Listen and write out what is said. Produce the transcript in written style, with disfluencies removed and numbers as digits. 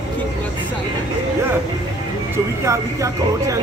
Keep not signed. Yeah. So we can't come out here and